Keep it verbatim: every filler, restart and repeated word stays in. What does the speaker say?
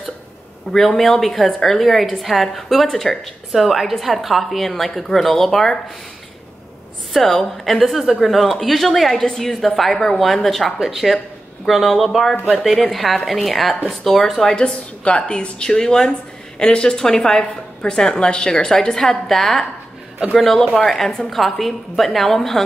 Real meal because earlier I just had, we went to church, so I just had coffee and like a granola bar. So, and this is the granola. Usually I just use the Fiber One, the chocolate chip granola bar, but they didn't have any at the store, so I just got these chewy ones, and it's just twenty-five percent less sugar. So I just had that, a granola bar, and some coffee, but now I'm hungry.